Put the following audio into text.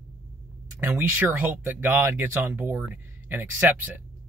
And we sure hope that God gets on board and accepts it.